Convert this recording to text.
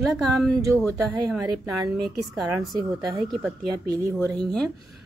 अगला काम जो होता है हमारे प्लांट में, किस कारण से होता है कि पत्तियां पीली हो रही हैं।